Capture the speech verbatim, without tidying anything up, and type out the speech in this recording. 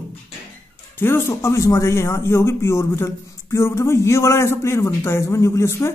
ठीक है दोस्तों। अब इसमें आ जाइए यहाँ, ये होगी P orbital. P orbital में ये वाला ऐसा प्लेन बनता है इसमें न्यूक्लियस में।